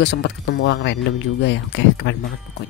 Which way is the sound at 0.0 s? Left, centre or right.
Left.